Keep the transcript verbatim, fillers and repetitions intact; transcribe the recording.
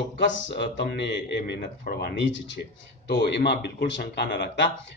ચોક્કસ તમને એ મહેનત ફળવાની જ છે, તો એમાં બિલકુલ શંકા ન રાખતા.